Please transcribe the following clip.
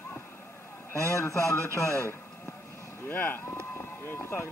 Hands inside of the tray. Yeah. You're talking.